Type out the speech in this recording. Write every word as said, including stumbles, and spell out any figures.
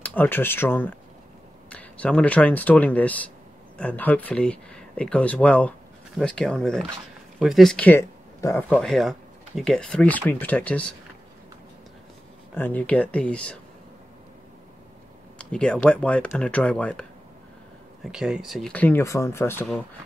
Ultra strong. So I'm gonna try installing this and hopefully it goes well. Let's get on with it. With this kit that I've got here, you get three screen protectors and you get these. You get a wet wipe and a dry wipe. Okay, so you clean your phone first of all.